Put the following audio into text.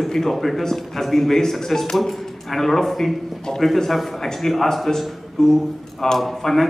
Fleet operators has been very successful, and a lot of fleet operators have actually asked us to finance.